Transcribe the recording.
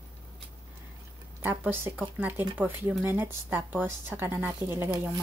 Tapos, i-cook natin for few minutes. Tapos, saka na natin ilagay yung